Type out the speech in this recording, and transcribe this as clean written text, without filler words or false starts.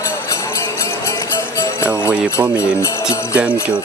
Là, vous voyez pas, mais il y a une petite dame qui est en